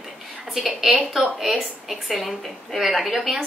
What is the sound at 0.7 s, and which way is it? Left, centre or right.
A woman's voice, centre.